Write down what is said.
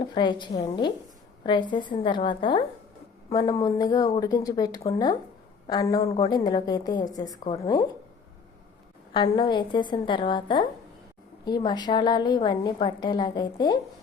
Fry చేయండి. Fry చేసిన తర్వాత మనం ముందుగా ఉడికించి పెట్టుకున్న అన్నం కూడా ఇందులోకి అయితే వేసేసుకోవడమే. అన్నం వేసేసిన తర్వాత ఈ మసాలాలు ఇవన్నీ పట్టేలాగైతే.